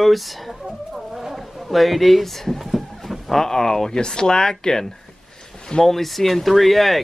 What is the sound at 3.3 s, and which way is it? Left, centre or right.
Speech, centre.